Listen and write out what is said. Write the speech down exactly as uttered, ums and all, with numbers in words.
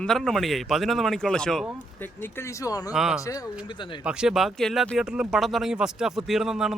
പന്ത്രണ്ട് മണിയായി, പതിനൊന്ന് മണിക്കുള്ള show. Technical issue ആണ്, പക്ഷേ മുമ്പിൽ തന്നെ. പക്ഷേ ബാക്കി എല്ലാ തിയേറ്ററിലും പടം തുടങ്ങി ഫസ്റ്റ് ഹാഫ് തീർന്നെന്നാണ്.